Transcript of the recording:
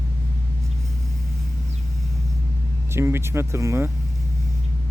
Çim biçme tırmığı.